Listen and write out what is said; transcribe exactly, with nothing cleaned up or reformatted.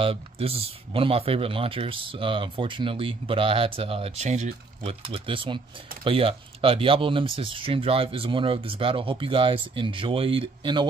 Uh, this is one of my favorite launchers, uh, unfortunately, but I had to uh, change it with, with this one. But yeah, uh, Diablo Nemesis Extreme Drive is the winner of this battle. Hope you guys enjoyed. In a